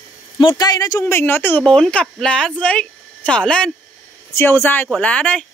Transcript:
Một cây nó trung bình nó từ 4 cặp lá rưỡi trở lên. Chiều dài của lá đây.